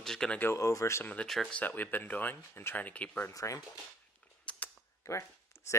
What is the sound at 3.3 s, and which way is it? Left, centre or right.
Speech, left.